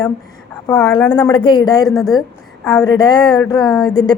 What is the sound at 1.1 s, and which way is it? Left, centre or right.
Speech, centre.